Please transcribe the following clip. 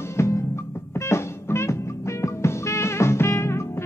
(no speech)